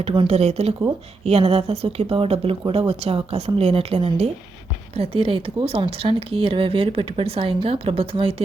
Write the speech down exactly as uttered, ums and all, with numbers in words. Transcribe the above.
అటువంటి రైతులకు ఈ అన్నదాత సుఖీభవ డబ్బులు కూడా వచ్చే అవకాశం లేనట్లేనండి. ప్రతి రైతుకు సంవత్సరానికి ఇరవై వేలు పెట్టుబడి సాయంగా ప్రభుత్వం అయితే.